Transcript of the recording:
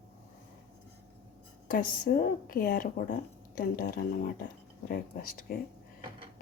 కస్సు కియారు కూడా తింటారన్నమాట బ్రేక్ఫాస్ట్కి.